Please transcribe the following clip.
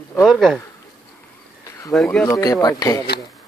और क्या? उल्लू के पट्टे।